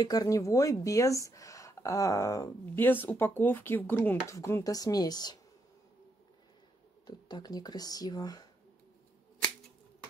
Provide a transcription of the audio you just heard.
Корневой без упаковки в грунт, в грунтосмесь. Тут так некрасиво.